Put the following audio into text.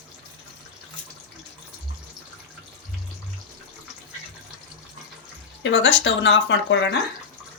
ಇವಾಗ ಸ್ಟವ್ನ ಆಫ್ ಮಾಡ್ಕೊಳ್ಳೋಣ.